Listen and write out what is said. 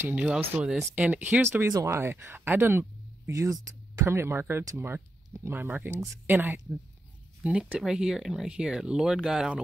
She knew I was doing this. And here's the reason why. I done used permanent marker to mark my markings, and I nicked it right here and right here. Lord God, I don't know.